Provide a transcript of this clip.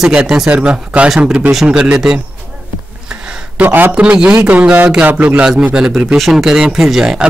से कहते हैं सर काश हम प्रिपरेशन कर लेते। तो आपको मैं यही कहूँगा कि आप लोग लाजमी पहले प्रिपरेशन करें फिर जाएं। अब।